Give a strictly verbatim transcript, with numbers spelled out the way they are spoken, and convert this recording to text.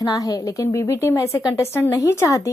है, लेकिन बीबी टीम ऐसे कंटेस्टेंट नहीं चाहती।